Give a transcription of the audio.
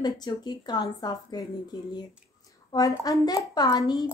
बच्चों के कान साफ करने के लिए। और अंदर पानी।